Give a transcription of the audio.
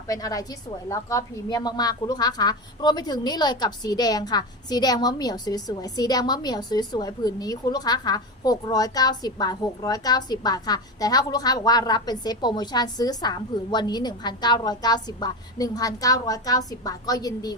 เป็นอะไรที่สวยแล้วก็พรีเมียมมากๆ คุณลูกค้าคะรวมไปถึงนี่เลยกับสีแดงค่ะ สีแดงมะเหมี่ยวสวยๆ สีแดงมะเหมี่ยวสวยๆ ผืนนี้คุณลูกค้าคะ690 บาท 690 บาทค่ะ แต่ถ้าคุณลูกค้าบอกว่ารับเป็นเซ็ตโปรโมชั่นซื้อ 3 ผืนวันนี้ 1,990 บาท 1,990 บาท ก็ยินดี